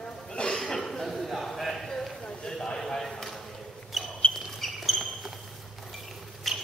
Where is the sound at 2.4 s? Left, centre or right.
Centre.